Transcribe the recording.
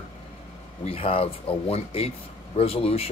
We have a 1/8 resolution.